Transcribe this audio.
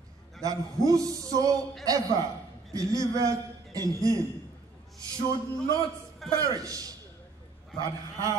That whosoever believeth in him should not perish, but have.